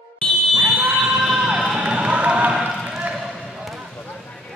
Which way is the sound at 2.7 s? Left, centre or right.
Centre.